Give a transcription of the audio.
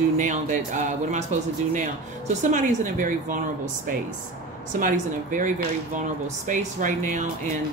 Now that what am I supposed to do now? So somebody's in a very vulnerable space. Somebody's in a very, very vulnerable space right now, and